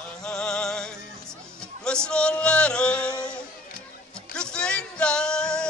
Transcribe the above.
Let's not let a good thing die.